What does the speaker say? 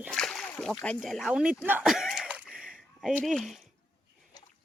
लोकांच्या लावणीत ना. अरे.